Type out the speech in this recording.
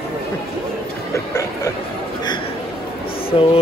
So.